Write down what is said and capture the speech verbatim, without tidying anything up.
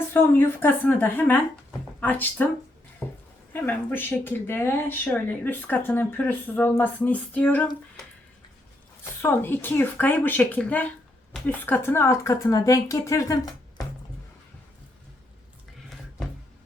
Son yufkasını da hemen açtım. Hemen bu şekilde şöyle üst katının pürüzsüz olmasını istiyorum. Son iki yufkayı bu şekilde üst katını alt katına denk getirdim.